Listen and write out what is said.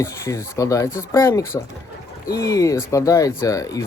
Складається з премікса і складається із.